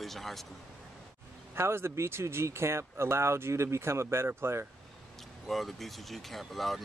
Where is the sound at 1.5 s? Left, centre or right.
Right.